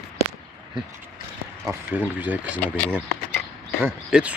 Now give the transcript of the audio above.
Aferin güzel kızıma benim. Heh, et.